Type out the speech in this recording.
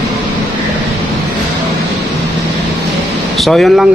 So yun lang.